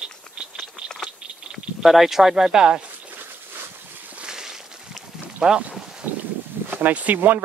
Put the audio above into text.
But I tried my best. Well, and I see one.